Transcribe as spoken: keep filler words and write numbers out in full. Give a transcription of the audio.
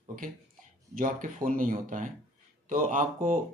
Okay, जो आपके phone में ही होता है। तो आपको।